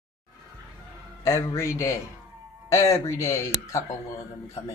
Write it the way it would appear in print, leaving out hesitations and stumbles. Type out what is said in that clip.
Every day. Every day, a couple of them come in.